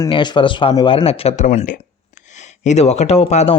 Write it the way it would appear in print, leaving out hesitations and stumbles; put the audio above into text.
సుబ్రహ్మణ్యేశ్వర స్వామి వారి నక్షత్రం అండి. ఇది 1వ పాదం.